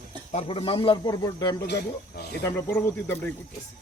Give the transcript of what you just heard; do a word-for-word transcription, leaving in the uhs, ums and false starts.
তারপরে মামলার পর আমরা যাব, এটা আমরা পরবর্তীতে আমরা এই করতেছি।